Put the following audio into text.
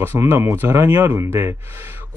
そんなもうザラにあるんで、